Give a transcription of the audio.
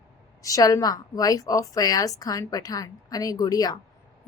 Shalma wife of Fayaz Khan Pathan અને ગુડિયા.